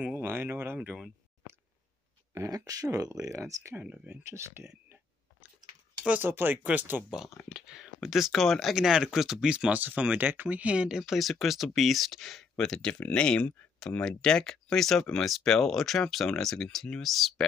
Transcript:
Well, I know what I'm doing. Actually, that's kind of interesting. First, I'll play Crystalbond. With this card, I can add a Crystal Beast monster from my deck to my hand and place a Crystal Beast with a different name from my deck face up in my spell or trap zone as a continuous spell.